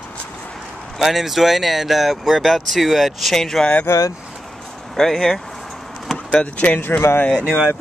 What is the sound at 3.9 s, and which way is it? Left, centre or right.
Speech, left.